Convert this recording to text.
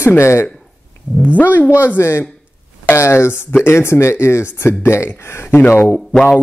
Internet really wasn't as the internet is today. You know, while